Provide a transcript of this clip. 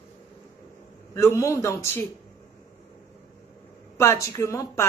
Le monde entier, particulièrement.